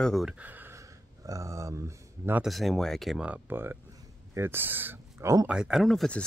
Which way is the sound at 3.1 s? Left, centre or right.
Centre.